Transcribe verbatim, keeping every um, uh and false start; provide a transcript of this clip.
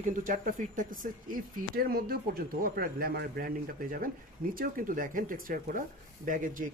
কিন্তু চারটা ফিট থাকতেছে। এই ফিটের মধ্যেও পর্যন্ত আপনারা গ্ল্যামারের ব্র্যান্ডিংটা পেয়ে যাবেন। নিচেও কিন্তু দেখেন টেক্সচার করা ব্যাগের যে।